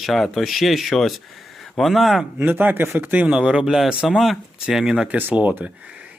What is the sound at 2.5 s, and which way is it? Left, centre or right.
Speech, right.